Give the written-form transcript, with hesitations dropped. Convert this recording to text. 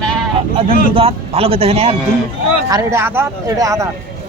একদম দু দাঁত ভালো করে দেখেন, এক দুই, আর এটা আদাত, এটা আদাত।